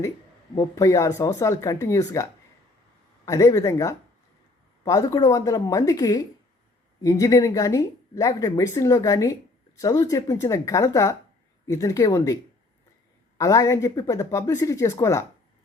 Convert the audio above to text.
36 సంవత్సరాలు కంటిన్యూస్గా. అదేవిధంగా 1100 మందికి ఇంజనీరింగ్ కానీ లేకుంటే మెడిసిన్లో కానీ చదువు చెప్పించిన ఘనత ఇతనికే ఉంది. అలాగని చెప్పి పెద్ద పబ్లిసిటీ చేసుకోవాలా.